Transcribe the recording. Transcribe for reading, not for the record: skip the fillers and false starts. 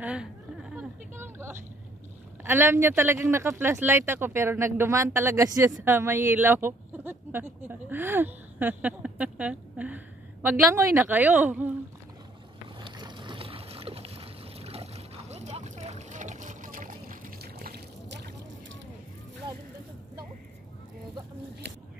Alam niya talagang naka-flashlight ako pero nagdumaan talaga siya sa may ilaw. Maglangoy na kayo.